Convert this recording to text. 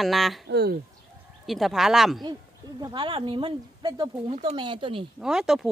นะ เออ อินทผลัม อินทผลัมนี่มันเป็นตัวผู้หรือตัวแม่ตัวนี้ โอ้ย ตัวผู